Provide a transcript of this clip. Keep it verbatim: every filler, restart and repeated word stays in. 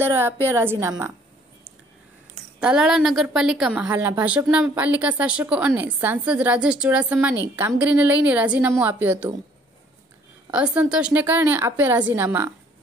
આપ્યા રાજીનામા. તાલાળા નગરપાલિકામાં હાલના ભાજપના પાલિકા શાસકો અને સાંસદ રાજેશ ચુડાસમાની કામગીરીને લઈને રાજીનામું આપ્યું હતું. અસંતોષને કારણે આપ્યા રાજીનામા.